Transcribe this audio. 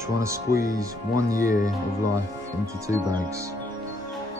Trying to squeeze 1 year of life into two bags.